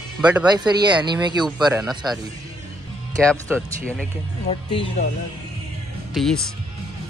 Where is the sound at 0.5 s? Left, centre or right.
Centre.